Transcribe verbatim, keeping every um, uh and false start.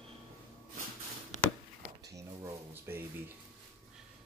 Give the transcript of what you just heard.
Martina Rose, baby.